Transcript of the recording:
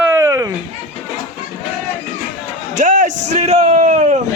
Jai Sriram.